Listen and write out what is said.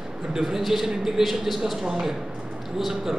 पर differentiation integration जिसका strong है तो वो सब कर।